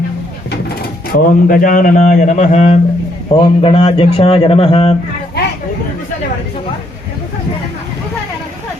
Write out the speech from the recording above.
ఓం గజాననాయ నమః. ఓం గణాధ్యక్షాయ నమః.